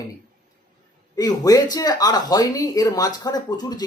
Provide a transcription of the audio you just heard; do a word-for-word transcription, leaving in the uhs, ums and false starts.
এই হয়েছে আর হয়নি এর মাঝখানে প্রচুর।